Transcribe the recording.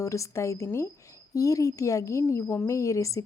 ತೋರಿಸ್ತಾ ಇದ್ದೀನಿ. ಈ ರೀತಿಯಾಗಿ ನೀವೊಮ್ಮೆ ಈ ರೆಸಿಪಿ.